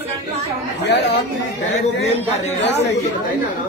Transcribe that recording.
यार, आप प्लीज वो ब्लेम कर रहे हैं। सही है।